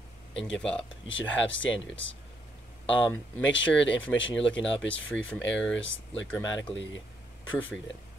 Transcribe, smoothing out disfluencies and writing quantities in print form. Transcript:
and give up. You should have standards. Make sure the information you're looking up is free from errors, like grammatically, proofread it.